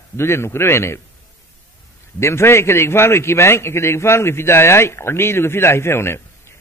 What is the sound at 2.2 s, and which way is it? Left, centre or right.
A man's voice, left.